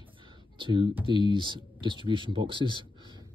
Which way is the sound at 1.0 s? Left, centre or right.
Right.